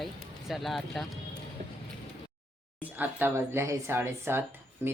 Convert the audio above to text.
चला आता, आता वाजले आहे 7:30. मी.